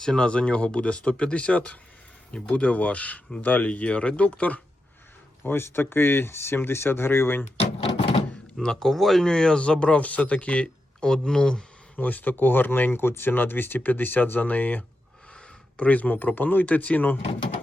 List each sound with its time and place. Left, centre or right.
0.0 s speech: centre; by 4.6 s left
5.4 s speech: left
8.5 s speech: centre
11.9 s speech: left